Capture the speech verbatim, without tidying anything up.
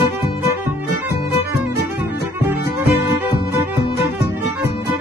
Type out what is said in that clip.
(no speech)